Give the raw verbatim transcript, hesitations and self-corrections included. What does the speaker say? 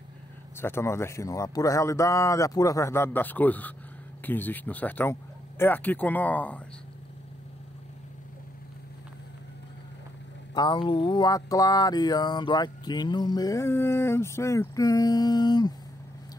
Sertão nordestino, a pura realidade, a pura verdade das coisas que existem no sertão é aqui com nós. A lua clareando aqui no meu sertão.